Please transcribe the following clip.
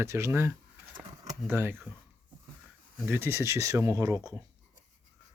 Натяжне Дайко 2007 року.